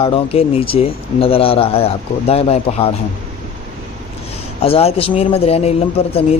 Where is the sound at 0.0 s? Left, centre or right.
Left.